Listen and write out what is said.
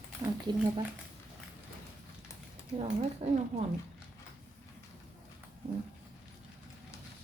เอากินเข้าไป พี่น้องเอ้ย ยังฮ้อน